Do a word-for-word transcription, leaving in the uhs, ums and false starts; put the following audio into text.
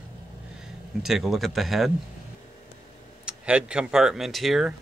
And take a look at the head. Head compartment here.